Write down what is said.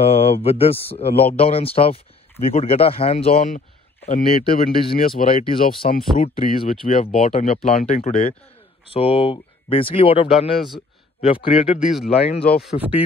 With this lockdown and stuff, we could get our hands on a native indigenous varieties of some fruit trees which we have bought and we are planting today. So basically what I've done is we have created these lines of 15